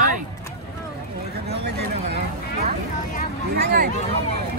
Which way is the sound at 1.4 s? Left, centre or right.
Right.